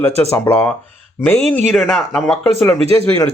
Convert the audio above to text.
லட்சம் சம்பளம். மெயின் ஹீரோயினா நம்ம மக்கள் செல்வன் விஜய் சேதுபதி.